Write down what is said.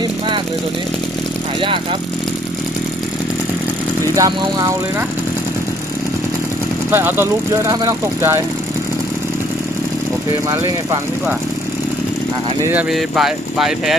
นิ่มมากเลยตัวนี้ หายากครับ สีดำเงาๆเลยนะ ใส่ auto lube เยอะนะไม่ต้องตกใจ โอเคมาเร่งให้ฟังดีกว่า อันนี้จะมีใบแท้